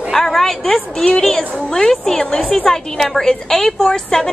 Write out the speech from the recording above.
All right, this beauty is Lucy, and Lucy's ID number is A47.